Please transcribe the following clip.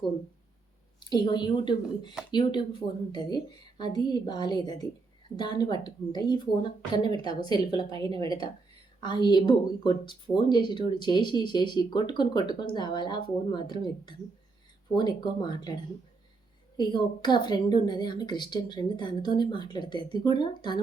ఇక YouTube phone ఉంటుంది, అది బాగాలేదు, అది దాన్ని పట్టుకుంటా. ఈ ఫోన్ అక్కడనే పెడతా, సెల్ఫ్ల పైన పెడతా. ఏ ఫోన్ చేసేటోడు చేసి చేసి కొట్టుకొని కొట్టుకొని చావాలి. ఆ ఫోన్ మాత్రం ఎత్తను, ఫోన్ ఎక్కువ మాట్లాడను. ఇక ఒక్క ఫ్రెండ్ ఉన్నది, ఆమె క్రిస్టియన్ ఫ్రెండ్, తనతోనే మాట్లాడితే అది కూడా తను.